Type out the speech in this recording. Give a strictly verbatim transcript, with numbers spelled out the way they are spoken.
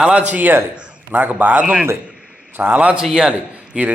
చాలా చెయ్యాలి, నాకు బాధ ఉంది, చాలా చెయ్యాలి. ఈ.